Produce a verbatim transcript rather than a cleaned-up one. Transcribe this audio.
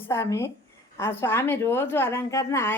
స్వామి. ఆ స్వామి రోజు అలంకరణ.